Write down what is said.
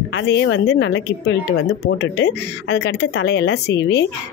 அதையே வந்து நல்லா கிப்பில்ட்டு வந்து போட்டுட்டு அதுக்கடுத்து தலையெல்லாம் சீவி.